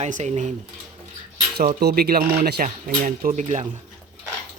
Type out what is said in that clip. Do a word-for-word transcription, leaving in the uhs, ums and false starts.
Sa inahin. So tubig lang muna siya. Ayan, tubig lang.